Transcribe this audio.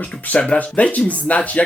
Tu przebrać. Dajcie mi znać, jak